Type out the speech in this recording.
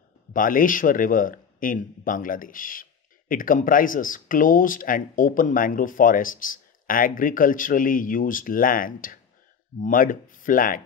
Baleshwar River in Bangladesh. It comprises closed and open mangrove forests, agriculturally used land, mud flat.